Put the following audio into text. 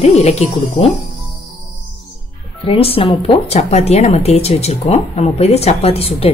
இலக்கி கொடுக்கும். ஃப்ரெண்ட்ஸ், நம்ம இப்போ சப்பாத்தியாக நம்ம தேய்ச்சி வச்சுருக்கோம். நம்ம இப்போ இதை சப்பாத்தி சுட்டு.